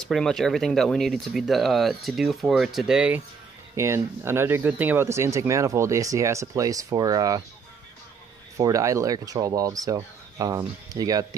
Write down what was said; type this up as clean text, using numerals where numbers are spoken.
Pretty much everything that we needed to do for today. And another good thing about this intake manifold is it has a place for the idle air control valve. So you got